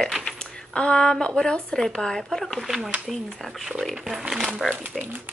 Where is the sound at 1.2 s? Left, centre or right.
Centre.